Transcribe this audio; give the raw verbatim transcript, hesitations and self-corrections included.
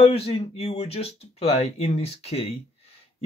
Supposing you were just to play in this key,